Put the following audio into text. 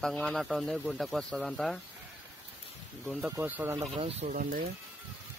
అన్నట్టు ఉంది, గుంటకు వస్తుందంట, గుంటకు వస్తుందంట ఫ్రెండ్స్ చూడండి.